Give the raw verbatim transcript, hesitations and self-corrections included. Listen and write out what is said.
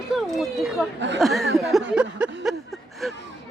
Отдыха.